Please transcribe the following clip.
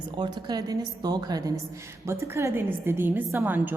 Orta Karadeniz, Doğu Karadeniz. Batı Karadeniz dediğimiz zaman